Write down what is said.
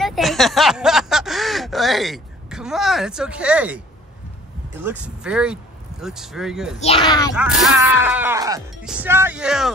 No thanks. Hey, come on, it's okay. It looks very good. Yeah. Ah, he shot you.